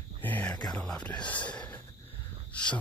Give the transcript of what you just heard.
Yeah, I gotta love this. So.